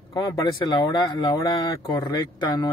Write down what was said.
¿Cómo aparece la hora? La hora correcta no